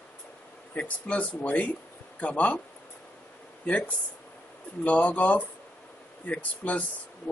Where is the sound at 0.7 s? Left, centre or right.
Centre.